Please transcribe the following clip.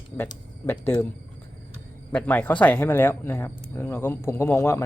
แบตเดิม แบตใหม่เขาใส่ให้มาแล้วนะครับแล้วผมก็มองว่ามัน